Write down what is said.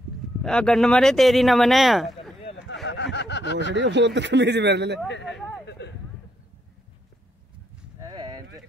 गंड मारे तेरी ना बनाया। भोसड़ी बोल तो तमीज मेरे ले।